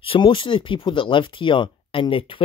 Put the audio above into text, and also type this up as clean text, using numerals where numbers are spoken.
So most of the people that lived here in the